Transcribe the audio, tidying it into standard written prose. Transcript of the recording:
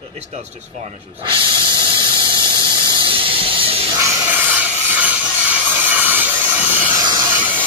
But this does just fine, as you'll see.